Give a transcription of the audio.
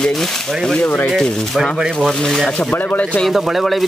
जाएंगी। ये वैरायटीज बड़े बड़े बहुत मिल जाएंगे। अच्छा, बड़े बड़े चाहिए तो बड़े बड़े भी।